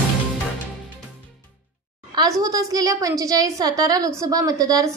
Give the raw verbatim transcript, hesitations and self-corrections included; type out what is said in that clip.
आज होत असलेल्या पंचेचाळीस सातारा लोकसभा मतदार.